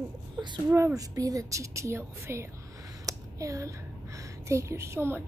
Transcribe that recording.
Subscribers, be the GTO fam. And thank you so much.